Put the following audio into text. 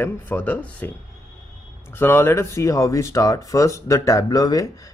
For the same. So now let us see how we start. First, the tabular way.